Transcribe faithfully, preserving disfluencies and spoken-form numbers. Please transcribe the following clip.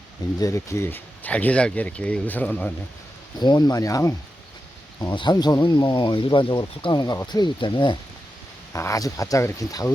이제 이렇게 잘게 잘게 이렇게 으스러 놓은 공원 마냥, 어, 산소는 뭐 일반적으로 풀 깎는 거하고 틀리기 때문에 아주 바짝 이렇게 다.